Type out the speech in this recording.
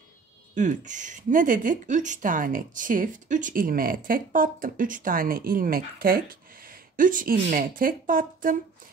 3. Ne dedik? 3 tane çift, 3 ilmeğe tek battım. 3 tane ilmek tek, 3 ilmeğe tek battım.